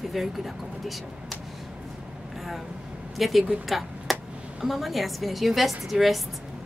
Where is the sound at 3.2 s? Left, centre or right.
Centre.